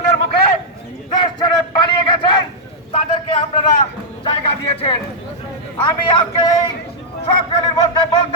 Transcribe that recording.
মুখে দেশ ছেড়ে পালিয়ে গেছেন, তাদেরকে আপনারা জায়গা দিয়েছেন। আমি আজকে এই শোক র্যালির মধ্যে বলতে